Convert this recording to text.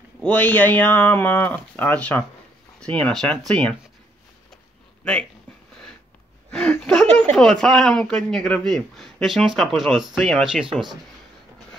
Oi, ia, mă. Așa. Ține-l așa, ține-l. Dai. Dar nu poți, hai, mă, că ne grăbim. Deci nu scapă jos, ține-l aici sus.